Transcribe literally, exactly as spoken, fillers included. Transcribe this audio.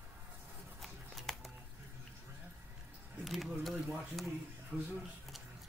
Think people are really watching the Twizzlers?